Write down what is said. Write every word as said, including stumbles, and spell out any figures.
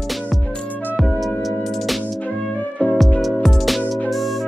(no speech)